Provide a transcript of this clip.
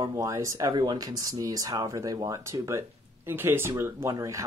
Wise, everyone can sneeze however they want to, but in case you were wondering how.